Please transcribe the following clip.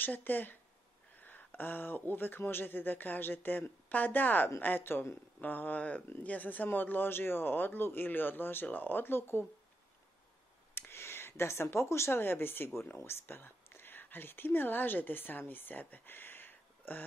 Uvek možete da kažete, pa da, eto, ja sam samo odložio odluku ili odložila odluku. Da sam pokušala, ja bi sigurno uspela. Ali time lažete sami sebe.